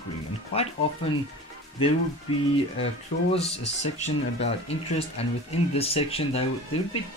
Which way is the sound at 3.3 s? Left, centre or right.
Centre.